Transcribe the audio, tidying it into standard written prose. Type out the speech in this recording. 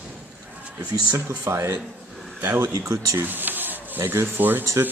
If you simplify it, that will equal to negative 4 to the